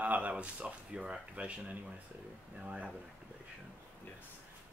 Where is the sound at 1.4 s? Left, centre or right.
Right.